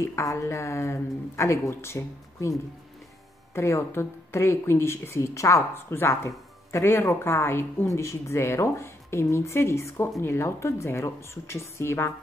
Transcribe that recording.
Alle gocce, quindi 3 8 3 15, sì, ciao, scusate, 3 rocaille 11 0 e mi inserisco nella 8 0 successiva.